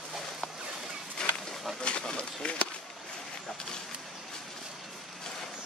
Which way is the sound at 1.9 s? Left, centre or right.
Left.